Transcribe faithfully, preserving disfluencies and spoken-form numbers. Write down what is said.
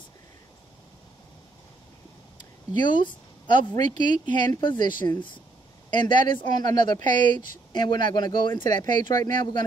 Use of Reiki hand positions. And that is on another page, and we're not gonna go into that page right now. We're gonna